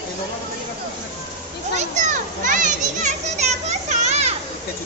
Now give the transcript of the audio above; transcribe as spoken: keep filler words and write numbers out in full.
ওই তো মা, এদিকে আসো, দেখো সাপ।